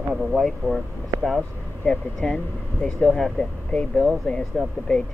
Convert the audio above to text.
Have a wife or a spouse they have to tend. They still have to pay bills. They still have to pay.